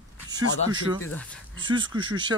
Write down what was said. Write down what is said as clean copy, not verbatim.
Süs kuşu. Adam çekti zaten. Süs kuşu.